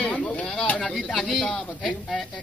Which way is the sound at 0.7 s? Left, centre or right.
Centre.